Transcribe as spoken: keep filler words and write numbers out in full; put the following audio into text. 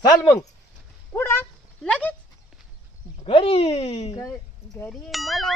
चाल मग. कुठं लगेच? घरी. घ- घरी मला.